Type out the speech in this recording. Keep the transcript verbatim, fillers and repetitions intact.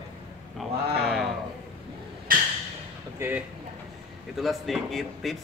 Wow. Oke, itulah sedikit tips.